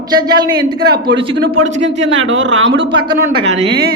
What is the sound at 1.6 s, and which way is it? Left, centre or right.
Speech, right.